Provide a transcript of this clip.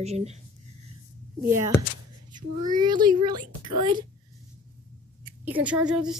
Yeah, it's really, really good. You can charge other